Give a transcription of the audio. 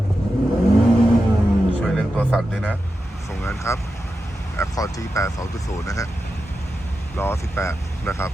ช่วยเรื่องตัวสั่นด้วยนะ ส่งงานครับ Accord G8 2.0 นะฮะ ล้อ 18 นะครับ